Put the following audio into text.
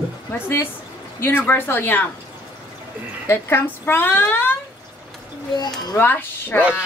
What's this? Universal Yum. That comes from Russia.